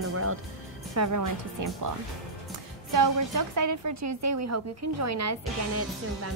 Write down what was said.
The world for everyone to sample. So we're so excited for Tuesday. We hope you can join us. Again, it's November.